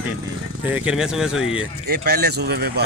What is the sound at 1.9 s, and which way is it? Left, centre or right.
Speech, right.